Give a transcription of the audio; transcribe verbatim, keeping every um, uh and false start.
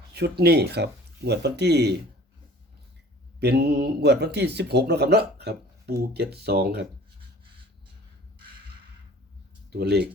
ชุดนี้ครับงวดวันที่ เป็นงวดวันที่ สิบหกเนาะครับเนาะครับ ปูเจ็ดสองครับ ตัวเลข